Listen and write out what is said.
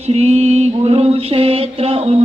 Shri Gurukshetra.